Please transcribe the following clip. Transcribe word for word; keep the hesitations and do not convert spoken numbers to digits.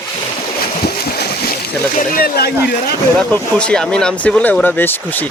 ছেলেপেলে। ওরা খুব খুশি, আমি নামছি বলে ওরা বেশ খুশি।